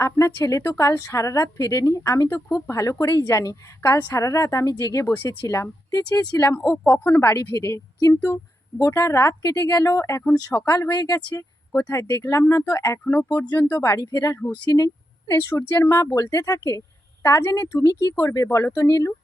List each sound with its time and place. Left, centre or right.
0.0 s a woman's voice: left
6.9 s a woman's voice: left
7.2 s a woman's voice: left
9.4 s speech: left
10.8 s a woman's voice: left
13.1 s a woman's voice: left
13.9 s speech: left
15.3 s a woman's voice: left